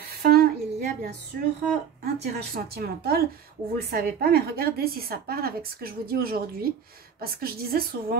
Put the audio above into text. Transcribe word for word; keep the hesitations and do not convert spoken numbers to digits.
Fin, il y a bien sûr un tirage sentimental où vous ne le savez pas, mais regardez si ça parle avec ce que je vous dis aujourd'hui. Parce que je disais souvent,